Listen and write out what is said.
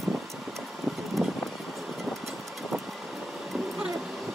(no speech)